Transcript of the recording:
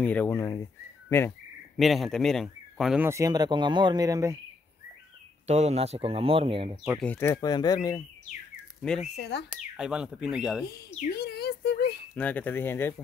Mire uno. Miren, miren, gente, miren. Cuando uno siembra con amor, miren, ve. Todo nace con amor, miren, ve. Porque si ustedes pueden ver, miren. Miren. ¿Se da? Ahí van los pepinos ya, ¿ve? Mira este, ve. No es el que te dije en día, pues.